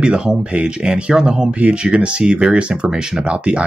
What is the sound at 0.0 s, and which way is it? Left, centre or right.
Speech, centre.